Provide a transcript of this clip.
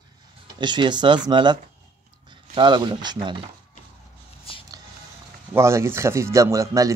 إيش في يا أستاذ مالك؟ تعال أقول لك إيش مالي. واحد لقيت خفيف دم ولا مالي.